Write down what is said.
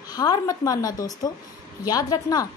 हार मत मानना दोस्तों, याद रखना।